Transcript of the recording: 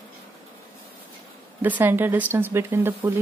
The center distance between the pulley